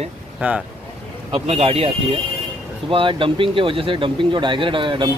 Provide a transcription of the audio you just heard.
अपना गाड़ी आती है सुबह, डंपिंग की वजह से, डंपिंग जो डायगर डंपिंग।